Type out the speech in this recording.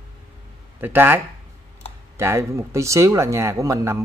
Tay trái chạy một tí xíu là nhà của mình nằm.